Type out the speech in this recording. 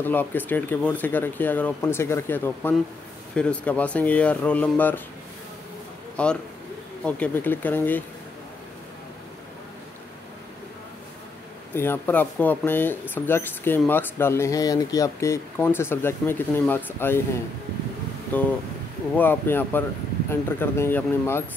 मतलब आपके स्टेट के बोर्ड से कर रखी है, अगर ओपन से कर रखी है तो ओपन, फिर उसका passing year, roll number और ओके पे क्लिक करेंगे। तो यहाँ पर आपको अपने सब्जेक्ट्स के मार्क्स डालने हैं, यानी कि आपके कौन से सब्जेक्ट में कितने मार्क्स आए हैं, तो वो आप यहाँ पर एंटर कर देंगे अपने मार्क्स।